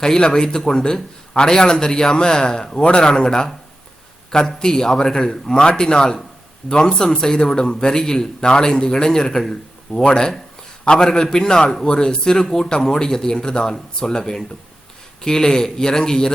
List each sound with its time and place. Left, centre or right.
0.0 s a man's voice: centre